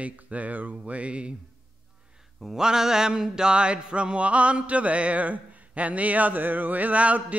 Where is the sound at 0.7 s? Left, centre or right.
Right.